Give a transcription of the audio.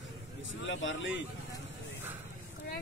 Bismillah Parli.